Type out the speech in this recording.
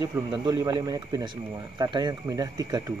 Belum tentu lima-limanya kepindah semua. Kadang yang kepindah tiga dulu.